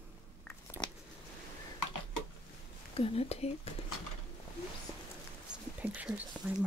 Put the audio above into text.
Gonna take oops, some pictures of my.